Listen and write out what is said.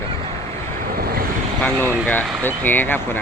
ฝั่งโน้นก็ตึกแหครับคุณนะ